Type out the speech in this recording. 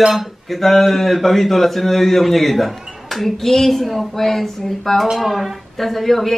¿Qué tal el pavito, la cena de hoy día, muñequita? Riquísimo, pues, el pavo te ha salido bien.